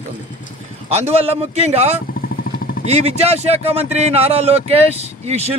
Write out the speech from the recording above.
అందువల్ల ముఖ్యంగా ఈ విద్యాశాఖ మంత్రి నారా లోకేష్ ఈ.